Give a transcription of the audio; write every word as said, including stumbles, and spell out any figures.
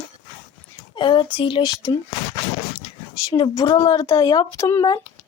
Evet, iyileştim. Şimdi buralarda yaptım ben.